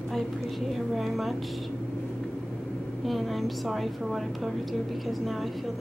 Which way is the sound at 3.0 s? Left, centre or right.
Centre.